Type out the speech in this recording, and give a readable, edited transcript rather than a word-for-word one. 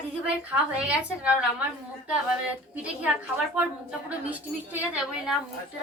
দিদিভাইয়ের খাওয়া হয়ে গেছে, কারণ আমার মুখটা মানে পিঠে খাওয়ার পর মুখটা পুরো মিষ্টি মিষ্টি হয়ে গেছে। বলি না মুখটা।